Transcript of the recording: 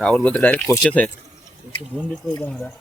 राहुल बोलतो डायरेक्ट कोशच आहेत. 2 लिटर.